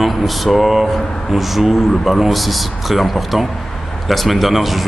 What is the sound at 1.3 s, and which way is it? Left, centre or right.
Speech, centre.